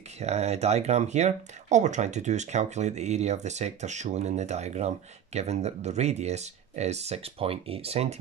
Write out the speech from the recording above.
Diagram here. All we're trying to do is calculate the area of the sector shown in the diagram, given that the radius is 6.8 cm.